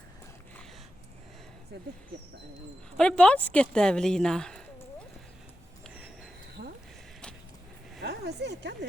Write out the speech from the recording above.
Se däcket där. Har du basket där, Evelina? Ja, jag ser, kan det.